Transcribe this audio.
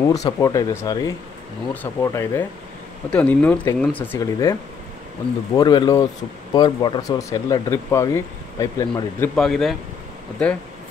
100 ಸಪೋಟ ಇದೆ, ಸಾರಿ 100 ಸಪೋಟ ಇದೆ. ಮತ್ತು ಒಂದು 200 ತೆಂಗಿನ ಸಸಿಗಳಿದೆ. ಒಂದು borewell, super water source ಎಲ್ಲ ಡ್ರಿಪ್ ಆಗಿ ಪೈಪ್ಲೈನ್ ಮಾಡಿ ಡ್ರಿಪ್ ಆಗಿದೆ. ಮತ್ತು.